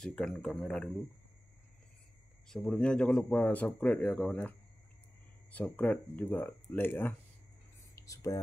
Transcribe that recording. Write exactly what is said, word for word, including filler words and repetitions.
Bersihkan kamera dulu. Sebelumnya jangan lupa subscribe ya kawan ya. Subscribe juga like ya, supaya.